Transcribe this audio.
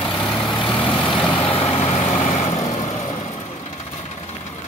(no speech)